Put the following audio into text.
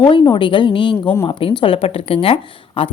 நோய் நொடிகள் நீங்கும் அப்படின்னு சொல்லப்பட்டிருக்குங்க. அது.